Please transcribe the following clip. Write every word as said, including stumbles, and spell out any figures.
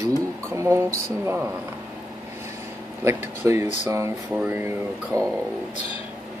Comment ça va? I'd like to play a song for you called.